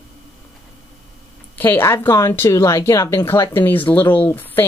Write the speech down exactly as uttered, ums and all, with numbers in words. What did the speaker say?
Okay, I've gone to like, you know, I've been collecting these little things.